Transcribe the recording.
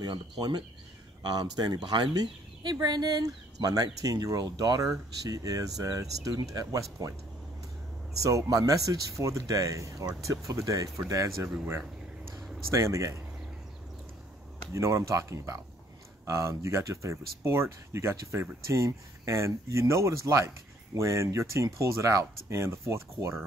On deployment. Standing behind me. Hey, Brandon. It's my 19-year-old daughter. She is a student at West Point. So my message for the day, or tip for the day for dads everywhere, stay in the game. You know what I'm talking about. You got your favorite sport, you got your favorite team, and you know what it's like when your team pulls it out in the fourth quarter.